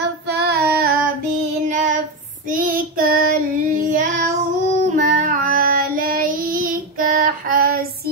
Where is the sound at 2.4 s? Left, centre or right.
Right.